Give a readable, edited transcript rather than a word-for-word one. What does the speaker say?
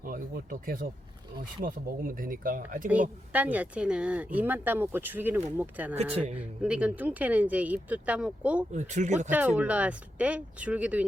이걸 또 계속 심어서 먹으면 되니까 아직 뭐 아니, 딴 야채는 잎만 따먹고 줄기는 못 먹잖아. 그치. 근데 이건 뚱채는 이제 잎도 따먹고 꽃다 줄기도 같이 올라왔을 때 줄기도.